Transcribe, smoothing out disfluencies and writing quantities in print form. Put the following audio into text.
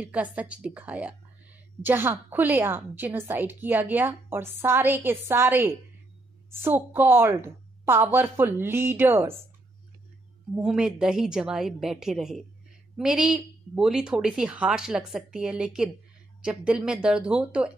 का सच दिखाया, जहां खुलेआम जेनोसाइड किया गया और सारे के सारे so called powerful leaders मुंह में दही जमाए बैठे रहे। मेरी बोली थोड़ी सी हार्श लग सकती है, लेकिन जब दिल में दर्द हो तो।